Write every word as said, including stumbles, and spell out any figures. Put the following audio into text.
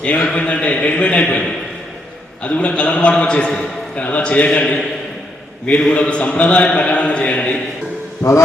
ఏమైపోయిందంటే రెడీమేడ్ అయిపోయింది. అది కూడా కలర్ వాటర్ వచ్చేసింది. కానీ అలా చేయకండి. మీరు కూడా ఒక సంప్రదాయ ప్రకారంగా చేయండి. ప్రధాన.